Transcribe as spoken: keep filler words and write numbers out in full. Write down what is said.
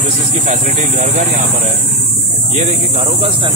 Services की facility घर घर यहाँ पर है। ये देखिए घरों का।